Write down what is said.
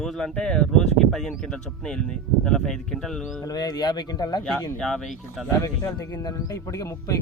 రోజులు అంటే రోజుకి 15 క్వింటాలు చొప్పున వెళ్ళింది. 45 క్వింటాలు, 45 50 క్వింటాల దాకా తెగింది. 50 క్వింటాలు. 50 క్వింటాలు తెగిందని అంటే ఇప్పటికే 30.